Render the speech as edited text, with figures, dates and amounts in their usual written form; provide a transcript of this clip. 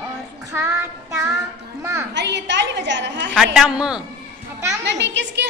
और खाटा मा। अरे ये ताली बजा रहा है। खटम। मैम ये किसके?